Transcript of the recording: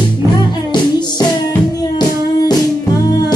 ما أنيشان يعني.